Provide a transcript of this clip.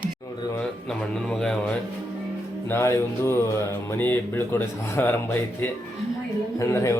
ನೋಡ್ರಿ, ಇವ ನಮ್ಮ ಅಣ್ಣನ ಮಗ ಇವ. ನಾಳೆ ಒಂದು ಮನೆ ಬೀಳ್ಕೊಡೆ ಸಮಾರಂಭ ಐತಿ. ಅಂದ್ರೆ.